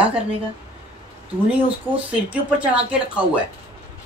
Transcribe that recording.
क्या करने का? तूने उसको सिर के ऊपर चढ़ा के रखा हुआ है।